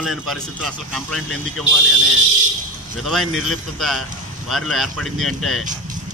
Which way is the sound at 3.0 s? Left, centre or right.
Centre.